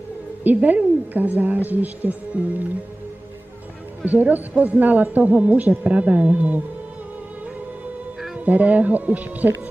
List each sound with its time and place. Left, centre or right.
0.4 s a woman's voice: right
4.0 s a woman's voice: right
8.5 s a woman's voice: right